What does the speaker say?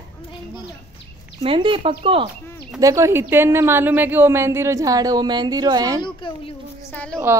मेहंदी पक्को। देखो हितेन ने मालूम है कि वो मेहंदी रो झाड़ है, वो मेहंदी रो है।